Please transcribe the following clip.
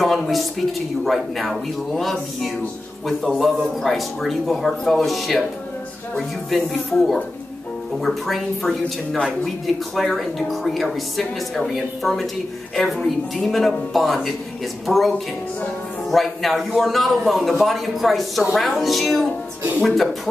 John, we speak to you right now. We love you with the love of Christ. We're at Eagleheart Fellowship, where you've been before. And we're praying for you tonight. We declare and decree every sickness, every infirmity, every demon of bondage is broken right now. You are not alone. The body of Christ surrounds you with the